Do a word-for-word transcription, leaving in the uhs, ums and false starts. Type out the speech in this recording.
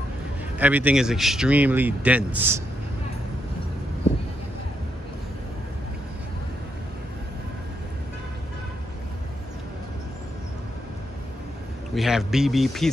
Everything is extremely dense. We have B B Pizza.